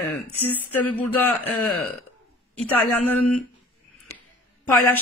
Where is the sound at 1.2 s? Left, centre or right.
Left.